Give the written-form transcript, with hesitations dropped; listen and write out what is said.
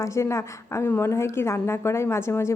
আসে না, আমি মনে হয় কি রান্না করাই মাঝে মাঝে।